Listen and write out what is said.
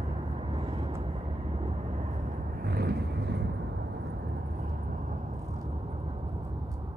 (no speech)